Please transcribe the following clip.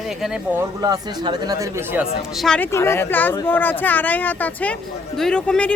এখানে বহরগুলো আছে 3.5 হাতের বেশি আছে। 3.5 হাত প্লাস বহর আছে, 2.5 হাত আছে, দুই রকমেরই।